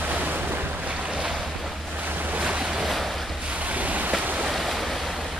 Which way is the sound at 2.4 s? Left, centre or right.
Right.